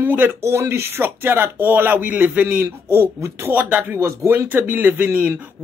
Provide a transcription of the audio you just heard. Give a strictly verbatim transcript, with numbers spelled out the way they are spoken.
Who did own the structure that all are we living in, or we thought that we was going to be living in.